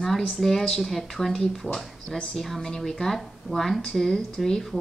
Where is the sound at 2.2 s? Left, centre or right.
Centre.